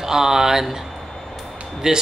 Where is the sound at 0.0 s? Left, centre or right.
Centre.